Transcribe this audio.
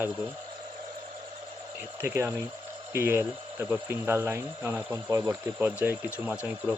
রাখবো। এর থেকে আমি পিএল, তারপর ফিঙ্গার লাইন, নানারকম পরবর্তী পর্যায়ে কিছু মাছ আমি পুরো।